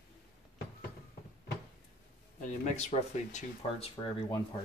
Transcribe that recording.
And you mix roughly 2 parts for every 1 part.